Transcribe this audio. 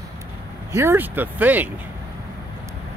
Here's the thing.